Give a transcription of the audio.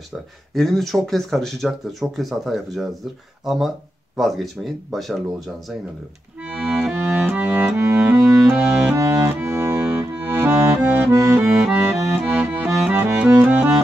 Elimiz çok kez karışacaktır. Çok kez hata yapacağızdır. Ama vazgeçmeyin. Başarılı olacağınıza inanıyorum.